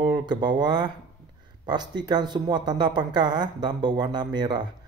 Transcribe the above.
Ke bawah, pastikan semua tanda pangkah dan berwarna merah.